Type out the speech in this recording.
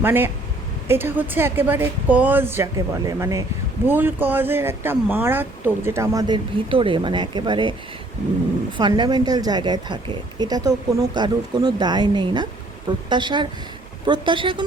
মানে এটা হচ্ছে একেবারে কজ যাকে বলে, মানে ভুল কজের একটা মারাত্মক, যেটা আমাদের ভিতরে মানে একেবারে ফান্ডামেন্টাল জায়গায় থাকে। এটা তো কোনো কারুর কোনো দায় নেই না, প্রত্যাশার কোনো।